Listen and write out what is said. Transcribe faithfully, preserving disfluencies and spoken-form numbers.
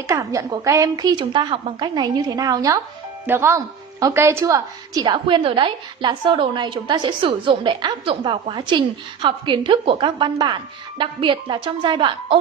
Cảm nhận của các em khi chúng ta học bằng cách này như thế nào nhá. Được không? Ok chưa? Chị đã khuyên rồi đấy, là sơ đồ này chúng ta sẽ sử dụng để áp dụng vào quá trình học kiến thức của các văn bản, đặc biệt là trong giai đoạn ôn.